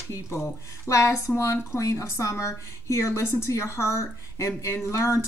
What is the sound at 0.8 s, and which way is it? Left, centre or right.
A woman's voice, left.